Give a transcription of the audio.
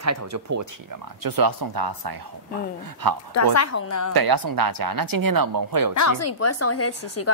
开头就破题了嘛，就说要送大家腮红嘛。好，对啊，腮红呢？对，要送大家。那今天呢，我们会有。那老师，你不会送一些奇奇怪